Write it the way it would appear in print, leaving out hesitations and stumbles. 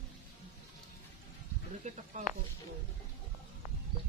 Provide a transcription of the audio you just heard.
Berarti teko kok.